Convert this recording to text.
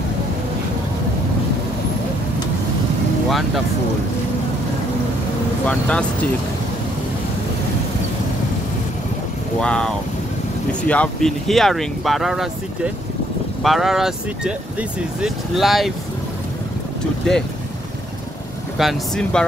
Wonderful. Fantastic. Wow. If you have been hearing Mbarara City, Mbarara City, this is it live today. You can see Mbarara.